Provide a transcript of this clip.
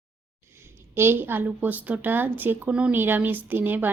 এই আলু পোস্তটা যে কোনো নিরামিষ দিনে।